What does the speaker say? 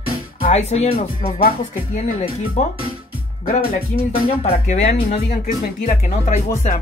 Ahí se oyen los bajos que tiene el equipo. Grábale aquí, Milton John, para que vean y no digan que es mentira, que no trae booster.